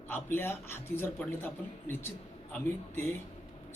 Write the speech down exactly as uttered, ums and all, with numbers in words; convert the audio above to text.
आपल्या हाती जर पडलं तर आपण निश्चित आम्ही ते.